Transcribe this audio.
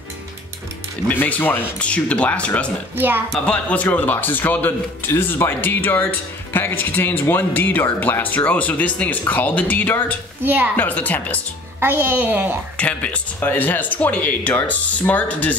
It makes you want to shoot the blaster, doesn't it? Yeah. But let's go over the box. It's called this is by Ddart. Package contains one Ddart blaster. Oh, so this thing is called the Ddart? Yeah. No, it's the Tempest. Oh, yeah. Tempest. It has 28 darts, smart design.